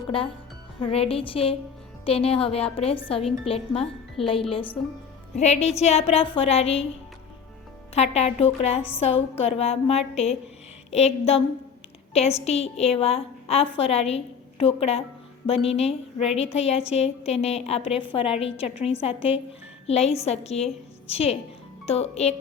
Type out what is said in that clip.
Dhokla ready છે. તેને હવે આપણે સર્વિંગ પ્લેટમાં લઈ લેશું. રેડી છે આપણા ફરારી ખાટા ઢોકળા સર્વ કરવા માટે. એકદમ ટેસ્ટી એવા આ ફરાળી ઢોકળા બનીને રેડી થયા છે. તેને આપણે ફરાળી ચટણી સાથે લઈ શકીએ છીએ. તો એક.